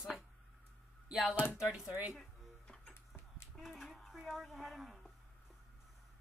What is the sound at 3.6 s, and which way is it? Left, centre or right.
Speech, centre.